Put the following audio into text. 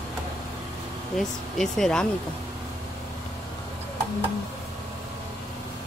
Es cerámica.